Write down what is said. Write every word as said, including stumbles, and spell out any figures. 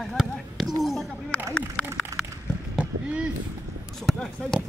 Dai, dai, dai. Ataca primero, aí. Isso. Dai, sai.